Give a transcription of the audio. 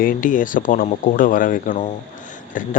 வேண்டி ஏசப்பா நம்ம கூட வர வைக்கணும்.